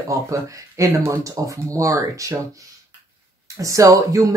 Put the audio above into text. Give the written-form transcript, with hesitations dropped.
Up in the month of March. So you